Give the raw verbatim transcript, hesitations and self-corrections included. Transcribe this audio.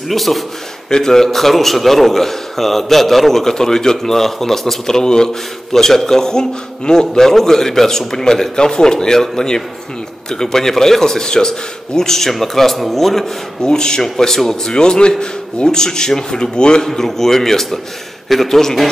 Плюсов — это хорошая дорога. А, да, дорога, которая идет на, у нас на смотровую площадку Ахун, но дорога, ребят, чтобы вы понимали, комфортная. Я на ней, как бы по ней проехался сейчас, лучше, чем на Красную Волю, лучше, чем в поселок Звездный, лучше, чем в любое другое место. Это тоже нужно.